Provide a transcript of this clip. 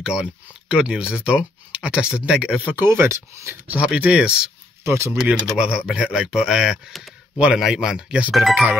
Gone. Good news is though, I tested negative for COVID. So happy days. But I'm really under the weather at the minute, like, but what a night, man. Yes, a bit of a carry.